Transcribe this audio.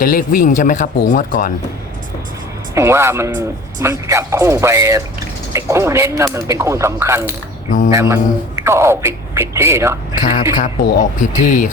แต่เลขวิ่งใช่ไหมครับปู่งวดก่อน ผมว่ามันจับคู่ไปไอ้คู่เน้นนะมันเป็นคู่สำคัญ แต่มันก็ออกผิดที่เนาะ ครับครับปู่ออกผิดที่